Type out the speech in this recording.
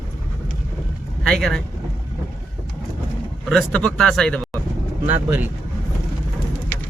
आहे का नाही? रस्ता फक्त असा आहे इथं बघ, नाथभरी.